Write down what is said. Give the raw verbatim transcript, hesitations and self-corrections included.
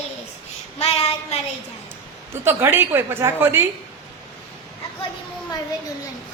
લઈશ, મારા હાથમાં રહી જાય. તું તો ઘડીક હોય, પછી આખો દી? આખો દી હું મારું વેદું લઈને.